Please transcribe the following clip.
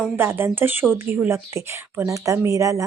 दादांचा शोध घेऊ लागते. पण आता मीराला.